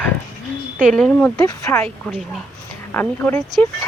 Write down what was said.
তেলের মধ্যে ফ্রাই করিনি, আমি করেছি।